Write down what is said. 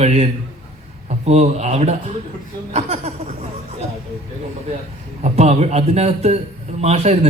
വഴിയായിരുന്നു. അപ്പോ അവിടെ അപ്പൊ അതിനകത്ത് മാഷായിരുന്നു.